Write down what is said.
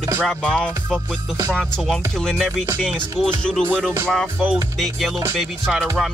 The grabber, I don't fuck with the frontal. I'm killing everything. School shooter with a blindfold. Thick yellow baby try to rob.